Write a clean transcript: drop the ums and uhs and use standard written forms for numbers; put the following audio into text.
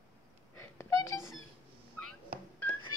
Did I just say?